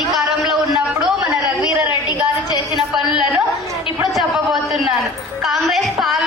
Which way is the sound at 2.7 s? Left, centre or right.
Centre.